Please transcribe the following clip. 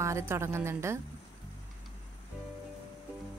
മാറി തുടങ്ങുന്നുണ്ട്.